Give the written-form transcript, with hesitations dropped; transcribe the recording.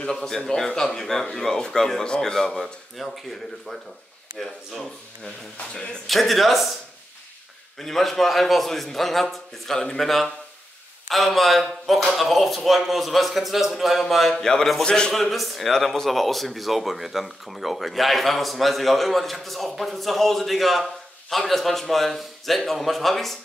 Was unsere Aufgaben hier waren. Wir haben über Aufgaben was gelabert. Ja, okay, redet weiter. Ja, so. Kennt ihr das? Wenn ihr manchmal einfach so diesen Drang habt, jetzt gerade an die Männer, einfach mal Bock habt, einfach aufzuräumen oder sowas. Kennst du das, wenn du einfach mal Ja, aber dann muss bist? Ja, dann muss aber aussehen wie Sau bei mir. Dann komme ich auch irgendwann. Ja, ich weiß, was du meinst, Digga. Aber irgendwann, ich hab das auch manchmal zu Hause, Digga. Hab ich das manchmal, selten, aber manchmal hab ich's.